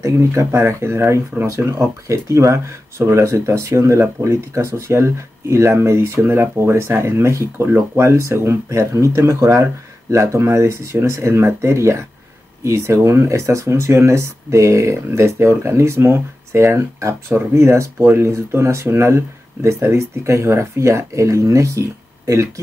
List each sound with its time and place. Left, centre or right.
0.0 s speech: right